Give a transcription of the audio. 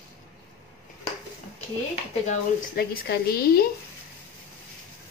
Okey, kita gaul lagi sekali.